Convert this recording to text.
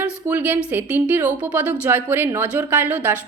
School গেমসে তিনটি রৌপ্য পদক জয় করে নজর কাড়ল।